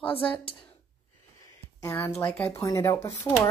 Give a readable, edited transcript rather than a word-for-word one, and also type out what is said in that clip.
Closet. And like I pointed out before,